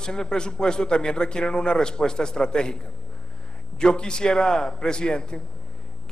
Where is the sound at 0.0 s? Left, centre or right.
Centre.